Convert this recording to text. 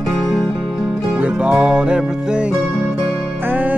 We bought everything.